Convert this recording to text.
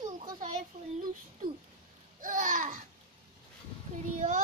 Because I have a loose tooth. Ugh. Pretty.